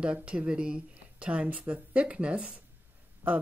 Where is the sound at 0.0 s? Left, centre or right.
Centre.